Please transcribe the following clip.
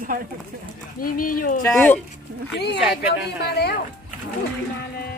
มีอยู่ ใช่กินผู้ชายเป็นอาหาร มาแล้ว มาแล้ว